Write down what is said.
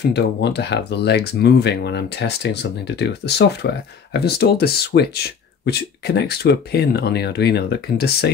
Don't want to have the legs moving when I'm testing something to do with the software. I've installed this switch which connects to a pin on the Arduino that can disable.